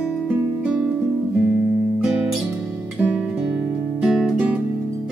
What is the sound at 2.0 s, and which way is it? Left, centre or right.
Music, centre.